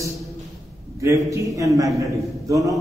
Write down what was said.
Gravity and magnetic दोनों।